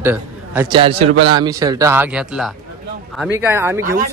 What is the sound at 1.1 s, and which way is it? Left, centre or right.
Speech, right.